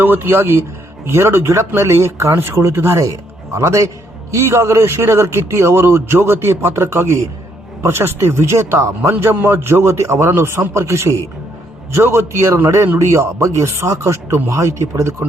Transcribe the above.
ಜೋಗತಿಯಾಗಿ ಎರಡು ಗೆಟಪ್ನಲ್ಲಿ ಕಾಣಿಸಿಕೊಳ್ಳುತ್ತಿದ್ದಾರೆ. ಅಲ್ಲದೆ ಈಗಾಗಲೇ ಶ್ರೀನಗರ್ ಕಿಟ್ಟಿ ಅವರು ಜೋಗತಿ ಪಾತ್ರಕ್ಕಾಗಿ ಪ್ರಶಸ್ತಿ ವಿಜೇತ ಮಂಜಮ್ಮ ಜೋಗತಿ ಅವರನ್ನು ಸಂಪರ್ಕಿಸಿ ಜೋಗತಿಯರ ನಡೆ ನುಡಿಯ ಬಗ್ಗೆ ಸಾಕಷ್ಟು ಮಾಹಿತಿ ಪಡೆದುಕೊಂಡು.